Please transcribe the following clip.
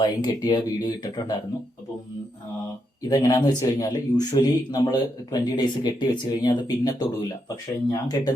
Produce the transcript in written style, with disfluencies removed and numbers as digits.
Wine കെട്ടിയ video ഇട്ടിട്ടുണ്ടായിരുന്നു. അപ്പം ഇതെങ്ങനെയാന്ന് വെച്ച് കഴിഞ്ഞാൽ യൂഷ്വലി നമ്മൾ 20 ഡേയ്സ് കെട്ടി വെച്ച് കഴിഞ്ഞാൽ അത് പിന്നെ തൊടൂല. പക്ഷെ ഞാൻ കെട്ടുന്ന